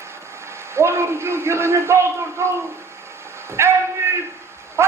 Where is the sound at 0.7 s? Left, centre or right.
Right.